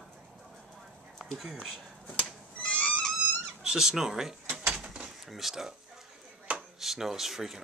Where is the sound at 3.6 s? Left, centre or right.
Centre.